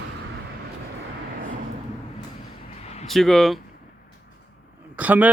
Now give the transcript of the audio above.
지금 카메라.